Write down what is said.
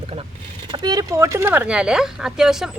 കൊടുക്കണം. അപ്പോൾ ഈ ഒരു പോട്ടെന്ന് പറഞ്ഞാൽ അത്യാവശ്യം